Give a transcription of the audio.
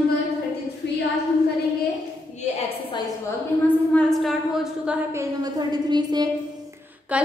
Number 33 आज हम करेंगे। ये एक्सरसाइज वर्क यहाँ से हमारा स्टार्ट हो चुका है पेज नंबर 33 से। कल।